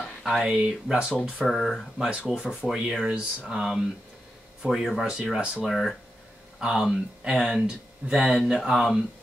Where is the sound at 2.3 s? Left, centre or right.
Centre.